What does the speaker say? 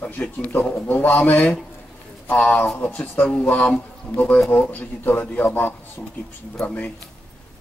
Takže tímto ho omlouváme a představuji vám nového ředitele Diama Sulky Příbrami.